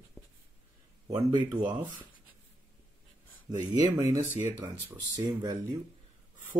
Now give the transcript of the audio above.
1 by 2 of the A minus A transpose, same value.